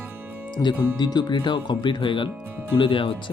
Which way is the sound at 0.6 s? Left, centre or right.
Left.